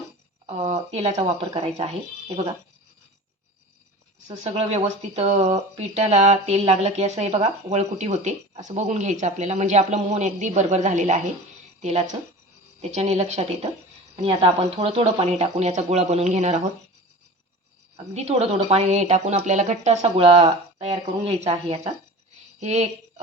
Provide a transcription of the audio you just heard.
तेलाचा वापर करायचा आहे. हे बघा, असं सगळं व्यवस्थित पिठाला तेल लागलं की असं हे बघा वळकुटी होते, असं बघून घ्यायचं आपल्याला, म्हणजे आपलं मोहन अगदी बरोबर झालेलं आहे तेलाचं, त्याच्याने लक्षात येतं. आणि आता आपण थोडं थोडं पाणी टाकून याचा गोळा बनवून घेणार आहोत. अगदी थोडं थोडं पाणी टाकून आपल्याला घट्ट असा गोळा तयार करून घ्यायचा आहे याचा. हे.